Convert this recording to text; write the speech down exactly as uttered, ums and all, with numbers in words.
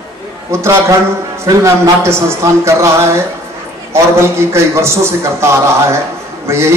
Uttarakhand film एवं नाट्य संस्थान कर रहा है और बल्कि कई वर्षों से करता आ रहा है। मैं यही।